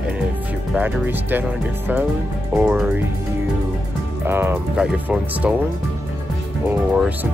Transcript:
And if your battery's dead on your phone, or you got your phone stolen, or something.